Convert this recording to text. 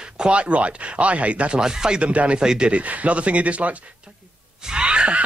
Quite right. I hate that, and I'd fade them down if they did it. Another thing he dislikes...